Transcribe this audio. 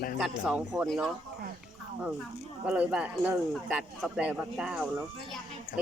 กัดสองคนเนาะ เออก็เลยว่าหนึ่งกัดก็แปลว่าเก้าเนาะ